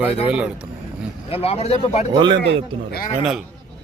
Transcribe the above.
5,000 అడుగుతున్నారు. వాళ్ళు ఎంత చెప్తున్నారు ఫైనల్?